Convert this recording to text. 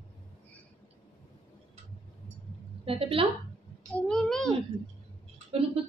रायता पिलाऊं? नहीं। सोनू खुद।